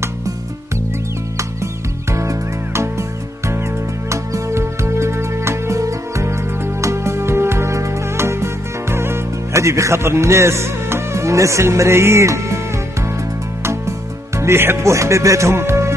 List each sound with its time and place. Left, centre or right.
2.1 s music: right
14.4 s speech: right